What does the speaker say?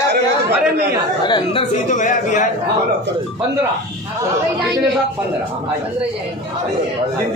अरे नहीं यार, अरे अंदर से ही तो गया अभी यार। बोलो 15 कितने साहब? 15। हाँ, आइए।